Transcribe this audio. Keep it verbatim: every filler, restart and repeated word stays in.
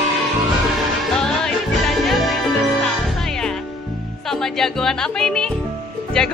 Oh, ini ceritanya Princess Salsa ya. Sama jagoan apa ini? Jagoan.